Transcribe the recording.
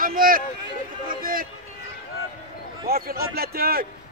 Jammer! Goed geprobeerd. Marvin, opletten!